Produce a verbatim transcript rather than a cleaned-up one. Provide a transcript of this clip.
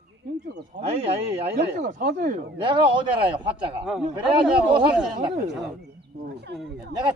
영자가 사대예요. 아니 아니 아니. 영자가 사대예요. 내가 오대라요 화자가. 어. 그래야 내가 모사를 지낸다. 사대예요. 내가.